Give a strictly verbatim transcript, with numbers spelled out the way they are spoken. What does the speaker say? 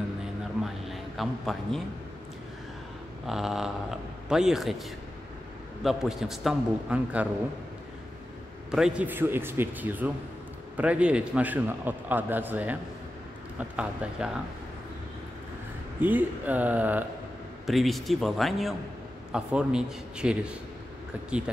Нормальные компании, а, поехать, допустим, в Стамбул, Анкару, пройти всю экспертизу, проверить машину от А до З, от А до Я, и э, привезти в Аланию, оформить через какие-то.